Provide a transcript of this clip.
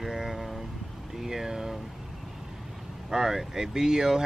DM. All right, a video.